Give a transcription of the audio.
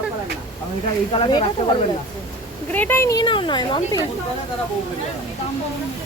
কারণ এটা এই কালারটা রাখতে পারবেন না। গ্রেটাই নিয়ে নাও নয় মাম্পি।